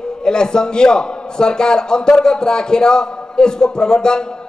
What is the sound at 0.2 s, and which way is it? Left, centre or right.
A man's voice, left.